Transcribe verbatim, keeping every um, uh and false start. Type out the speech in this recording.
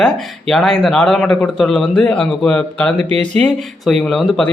ஏன்னா இந்த நாடாளுமன்ற கூட்டத்தொடரில் வந்து அங்கே கலந்து பேசி ஸோ இவங்களை வந்து பதவி.